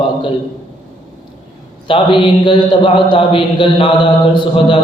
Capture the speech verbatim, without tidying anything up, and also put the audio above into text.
தாபியீன்கள், தபா தாபியீன்கள், நாதாக்கள், சுஹதா.